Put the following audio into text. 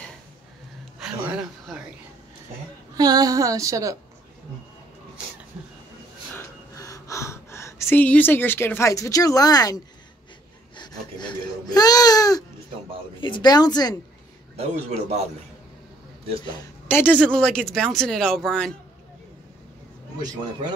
I don't feel all right. Shut up. See, you say you're scared of heights, but you're lying. Okay, maybe a little bit. Just don't bother me. It's bouncing. Those would have bothered me. This don't. That doesn't look like it's bouncing at all, Brian. I wish the one in front.